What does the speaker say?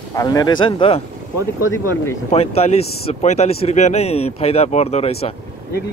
हाल्ने रहेछ नि त। कति कति पर्ने रहेछ? 45 रुपियाँ नै फाइदा पर्दो रहेछ।